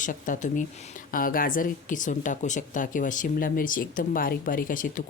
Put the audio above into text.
शकता तुम्ही, गाजर किसून टाकू शकता किंवा शिमला मिरची एकदम बारीक बारीक असे तुकडे.